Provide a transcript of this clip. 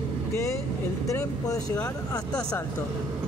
Que el tren puede llegar hasta Salto.